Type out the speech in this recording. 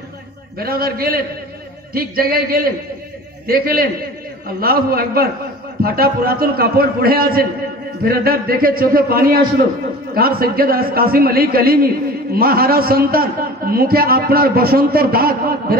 বেরাদার গেলেন, ঠিক জায়গায় গেলেন, দেখলেন আল্লাহু আকবার, ফাটা পুরাতন কাপড় পরে আছেন। বেরাদার দেখে চোখে পানি আসলো। কার? সৈয়দ কাসিম আলী কালিমি, মা হারা সন্তান, মুখে আপনার বসন্তর দাগ।